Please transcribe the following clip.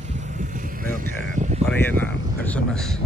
Veo que por ahí andan personas.